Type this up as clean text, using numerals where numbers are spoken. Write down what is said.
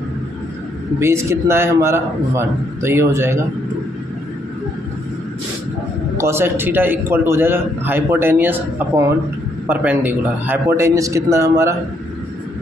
Base कितना है हमारा 1, तो ये हो जाएगा 2। Cosec theta equal to हो जाएगा hypotenuse upon perpendicular. Hypotenuse कितना है हमारा?